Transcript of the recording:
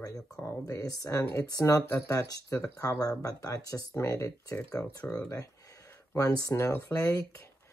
You call this, and it's not attached to the cover, but I just made it to go through the one snowflake.